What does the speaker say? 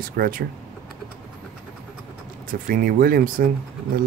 Scratcher. Tafini Williamson, the